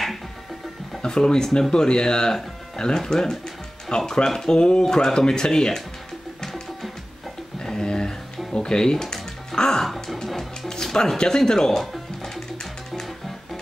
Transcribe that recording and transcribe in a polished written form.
Jag får åtminstone börja. Eller får jag? Ja, crap. Oh, crap, de är tre. Okej. Ah! Sparkas inte då?